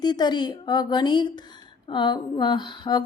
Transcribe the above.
कितीतरी अगणित.